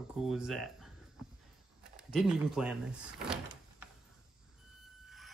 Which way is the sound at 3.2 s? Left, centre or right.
Centre.